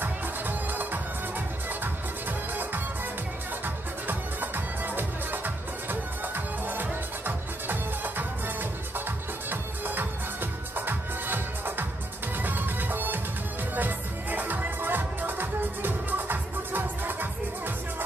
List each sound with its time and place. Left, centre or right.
0.0 s music: right
2.5 s music: right
9.5 s music: right